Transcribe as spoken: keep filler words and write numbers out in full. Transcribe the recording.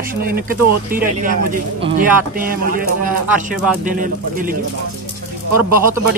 इनके तो होते ही रहते हैं मुझे, ये आते हैं मुझे आशीर्वाद देने के लिए और बहुत बढ़िया।